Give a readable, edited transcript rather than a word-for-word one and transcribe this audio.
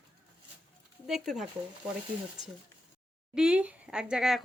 দেখতে থাকো পরে কি হচ্ছে। এক জায়গায়।